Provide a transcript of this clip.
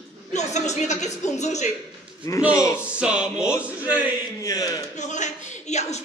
No a samozřejmě také sponzoři. No samozřejmě. No ale já už